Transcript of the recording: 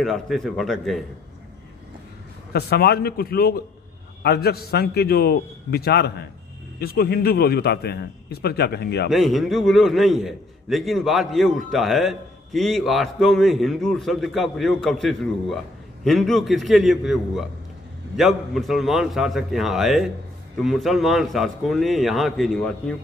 रास्ते से भटक गए हैं। तो समाज में कुछ लोग अर्जक संघ के जो विचार हैं इसको हिंदू विरोधी बताते हैं, इस पर क्या कहेंगे आप? नहीं, हिंदू विरोध नहीं है, लेकिन बात ये उठता है कि वास्तव में हिंदू शब्द का प्रयोग कब से शुरू हुआ, हिंदू किसके लिए प्रयोग हुआ? जब मुसलमान शासक यहाँ आए तो मुसलमान शासकों ने यहाँ के निवासियों।